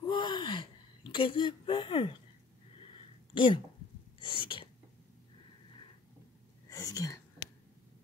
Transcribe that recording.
What? Get the bird. Get him. Get him. Get him.